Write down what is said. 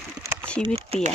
ชีวิตเปลี่ยน